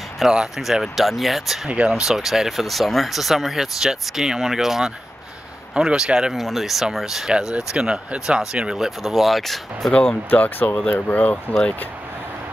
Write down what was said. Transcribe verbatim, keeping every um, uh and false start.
And a lot of things I haven't done yet. Again, I'm so excited for the summer. As the summer hits, jet skiing, I wanna go on. I wanna go skydiving one of these summers. Guys, it's gonna, it's honestly gonna be lit for the vlogs. Look at all them ducks over there, bro. Like,